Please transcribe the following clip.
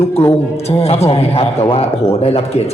ลูกกรุง ใช่ ครับผม ครับ แต่ว่าโอ้โหได้รับเกียรติ